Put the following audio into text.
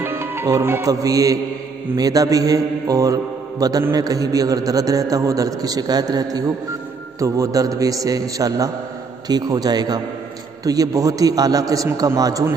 और मुक़व्वी मैदा भी है और बदन में कहीं भी अगर दर्द रहता हो, दर्द की शिकायत रहती हो तो वो दर्द भी इससे इंशाअल्लाह ठीक हो जाएगा। तो ये बहुत ही आला किस्म का माजून।